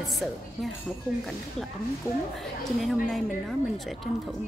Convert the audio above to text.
Lịch sự nha, một khung cảnh rất là ấm cúng. Cho nên hôm nay mình nói mình sẽ tranh thủ.